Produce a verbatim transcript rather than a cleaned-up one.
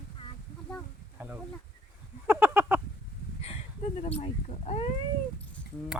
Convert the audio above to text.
Hello. ഇതെന്താ mic?